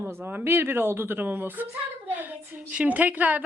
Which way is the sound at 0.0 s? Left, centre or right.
Right.